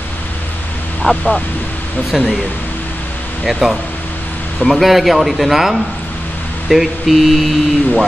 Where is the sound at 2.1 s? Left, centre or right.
Centre.